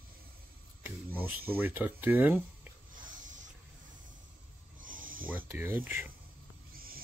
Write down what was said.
Get it most of the way tucked in. Wet the edge.